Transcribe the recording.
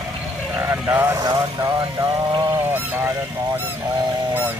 เดินเดินเดินเดินเดินไปเดินไปเดินไป